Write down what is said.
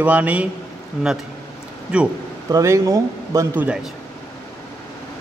લેવાની નથી. જુઓ, પ્રવેગનું બનતું જાય છે.